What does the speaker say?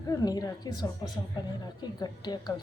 ನೀರು ಹಾಕಿ, ಸ್ವಲ್ಪ ಸ್ವಲ್ಪ ನೀರು ಹಾಕಿ ಗಟ್ಟಿಯಾಗಿ ಕಲಸಿ.